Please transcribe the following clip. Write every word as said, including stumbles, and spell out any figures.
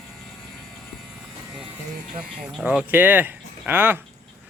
โอเคครับผม โอเค เอา